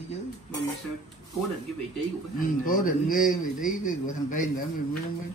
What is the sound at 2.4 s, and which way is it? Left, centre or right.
Speech, left.